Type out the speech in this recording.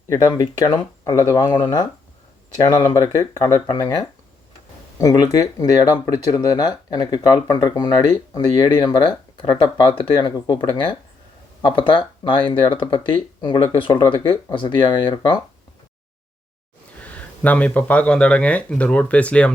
இடம் விற்கணும் அல்லது வாங்கணுன்னா சேனல் நம்பருக்கு கான்டாக்ட் பண்ணுங்கள். உங்களுக்கு இந்த இடம் பிடிச்சிருந்ததுன்னா எனக்கு கால் பண்ணுறதுக்கு முன்னாடி அந்த ஏடி நம்பரை கரெக்டாக பார்த்துட்டு எனக்கு கூப்பிடுங்க. அப்போ தான் நான் இந்த இடத்த பற்றி உங்களுக்கு சொல்கிறதுக்கு வசதியாக இருக்கும். நாம் இப்போ பார்க்க வந்த இடங்க இந்த ரோட் பேஸ்லேயே.